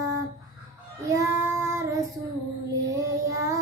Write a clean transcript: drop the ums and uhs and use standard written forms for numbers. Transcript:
യാ റസൂലേ.